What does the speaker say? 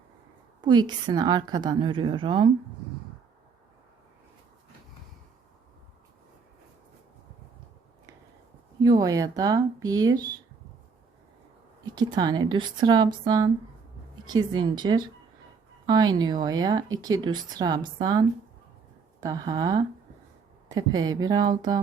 Bu ikisini arkadan örüyorum. Yuvaya da 1, 2 tane düz trabzan, 2 zincir, aynı yuvaya 2 düz trabzan daha, tepeye bir aldım.